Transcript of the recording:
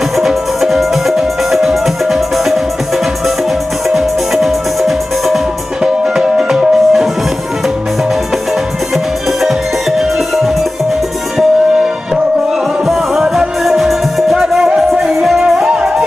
करो।